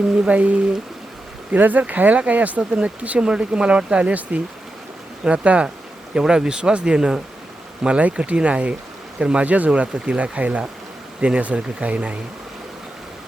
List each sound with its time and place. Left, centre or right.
0.3 s speech: centre